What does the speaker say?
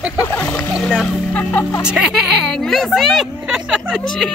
No. Dang, Lucy!